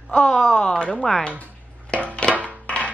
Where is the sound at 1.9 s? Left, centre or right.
Left.